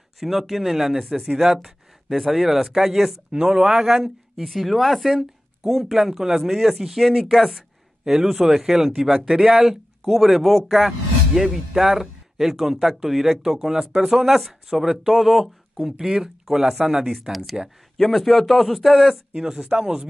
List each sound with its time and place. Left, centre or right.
0.2 s speech: centre
3.3 s speech: centre
8.0 s speech: centre
14.3 s speech: centre
19.7 s speech: right